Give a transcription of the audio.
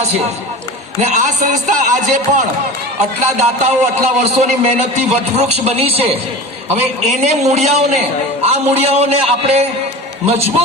છે ને આ સંસ્થા આજે પણ આટલા દાતાઓ, આટલા વર્ષોની મહેનતથી વટવૃક્ષ બની છે. હવે એને મૂળિયાઓને, આ મૂળિયાઓને આપણે મજબૂત.